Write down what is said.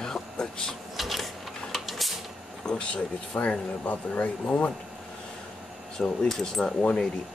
Looks like it's firing at about the right moment. So at least it's not 180.